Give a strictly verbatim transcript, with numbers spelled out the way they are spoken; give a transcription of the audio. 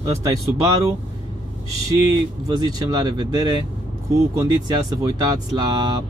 Ăsta e Subaru și vă zicem la revedere, cu condiția să vă uitați la